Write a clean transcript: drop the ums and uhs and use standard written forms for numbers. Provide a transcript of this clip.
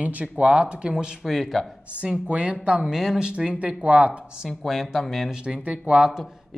24 que multiplica 50 menos 34. 50 menos 34,